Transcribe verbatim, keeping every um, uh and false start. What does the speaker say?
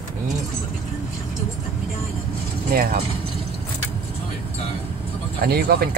นี้ เนี่ยครับ อันนี้ก็เป็น